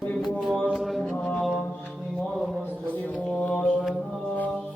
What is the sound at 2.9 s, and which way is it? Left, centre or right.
Music, left.